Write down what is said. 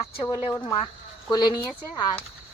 আছে বলে ওর মা কোলে নিয়েছে, আর।